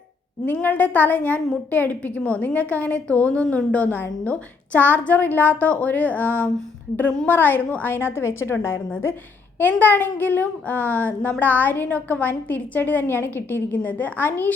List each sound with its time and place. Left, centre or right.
0.4 s a child's voice: left
9.6 s a child's voice: left